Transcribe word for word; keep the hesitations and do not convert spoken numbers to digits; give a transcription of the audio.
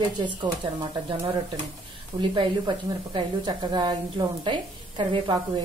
చేసుకోవచ్చు అనమాట జొన్న రొట్టెని. ఉల్లిపాయలు, పచ్చిమిరపకాయలు చక్కగా ఇంట్లో ఉంటాయి. కరివేపాకు.